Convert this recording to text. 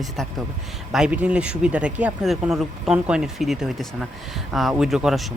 থাকতে হবে। বাইবিটে নিলে সুবিধাটা কি, আপনাদের কোনো টন কয়েনের ফি দিতে হইতেছে না উইথড্র করার সময়।